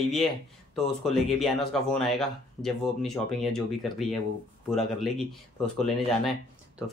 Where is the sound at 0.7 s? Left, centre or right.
Centre.